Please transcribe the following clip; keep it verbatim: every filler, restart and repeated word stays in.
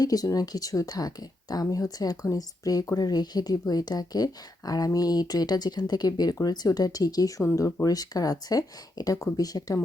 কিছু না কিছু থাকে। তা আমি হচ্ছে এখন স্প্রে করে রেখে দিব এটাকে। আর আমি এই ট্রেটা যেখান থেকে বের করেছি ওটা ঠিকই সুন্দর পরিষ্কার আছে, এটা খুব বেশি একটা।